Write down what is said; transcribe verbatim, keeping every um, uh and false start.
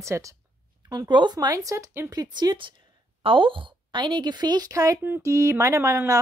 Und Growth Mindset impliziert auch einige Fähigkeiten, die meiner Meinung nach